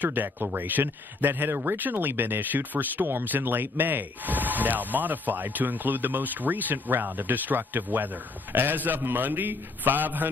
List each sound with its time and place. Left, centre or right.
0.0 s speech: right